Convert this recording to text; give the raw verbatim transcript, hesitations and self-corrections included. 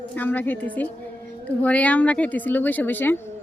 আমরা খাইতেছি। তো ভরে আমরা খাইতেছিল বসে বসে।